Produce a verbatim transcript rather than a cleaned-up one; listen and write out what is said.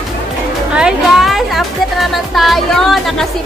Alright guys, update na naman tayo. Nakasi